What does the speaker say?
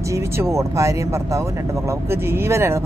ജീവിച്ചു പോവാണ്. ഭാര്യയും ഭർത്താവും രണ്ട് മക്കളും. അവൾക്ക് ജീവനായിരുന്നു.